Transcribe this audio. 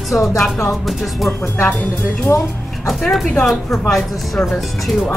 So that dog would just work with that individual. A therapy dog provides a service to